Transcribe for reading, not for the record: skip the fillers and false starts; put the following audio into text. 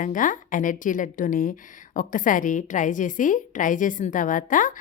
విధంగా ఎనర్జీ లడ్డూని ఒక్కసారి ట్రై చేసిన తర్వాత.